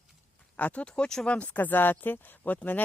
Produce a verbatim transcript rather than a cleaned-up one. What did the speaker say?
А тут хочу вам сказати, от мене.